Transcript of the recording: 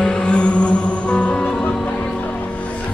(no speech)